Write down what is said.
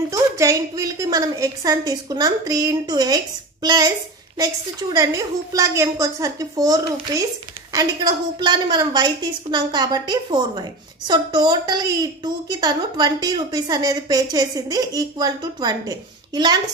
Into giant వీల్కి మనం X అని తీసుకున్నాం, 3 into X plus next చూడండి హూప్లా గేమ్కి వచ్చేసరికి 4 రూపీస్ అండ్ ఇక్కడ హూప్లాని మనం వై తీసుకున్నాం కాబట్టి 4y. So total ఈ 2కి తను 20 రూపీస్ అనేది పే చేసింది, ఈక్వల్ టు 20. ఇలాంటి.